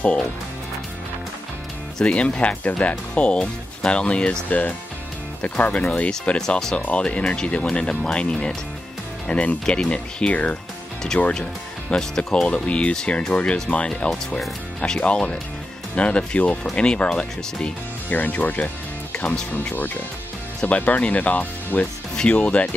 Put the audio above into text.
Coal. So the impact of that coal, not only is the carbon release, but it's also all the energy that went into mining it and then getting it here to Georgia. Most of the coal that we use here in Georgia is mined elsewhere. Actually, all of it. None of the fuel for any of our electricity here in Georgia comes from Georgia. So by burning it off with fuel that